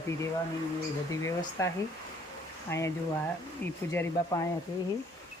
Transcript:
બધી રહેવાની એ બધી વ્યવસ્થા છે. અહીંયા જો આ એ પૂજારી બાપા અહીંયા રહે છે.